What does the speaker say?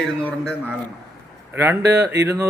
200-ന്റെ നാലെണ്ണം. രണ്ട് 200.